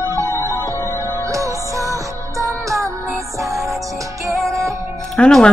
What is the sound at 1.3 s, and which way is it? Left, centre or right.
Music, right.